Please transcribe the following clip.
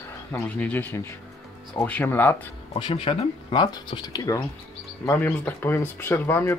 No może nie 10. Z 8 lat? 8, 7 lat? Coś takiego. Mam ją, że tak powiem, z przerwami od